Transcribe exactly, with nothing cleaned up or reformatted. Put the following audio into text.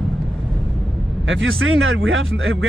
Have you seen that we have we